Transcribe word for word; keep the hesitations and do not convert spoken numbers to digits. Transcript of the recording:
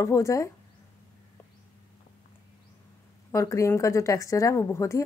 हो जाए और क्रीम का जो टेक्सचर है वो बहुत ही।